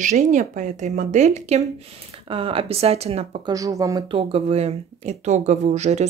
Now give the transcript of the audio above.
По этой модельке. Обязательно покажу вам итоговый уже результат.